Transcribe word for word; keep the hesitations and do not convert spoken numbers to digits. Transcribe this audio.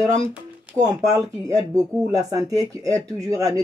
Qu'on parle, qui aide beaucoup la santé, qui aide toujours à.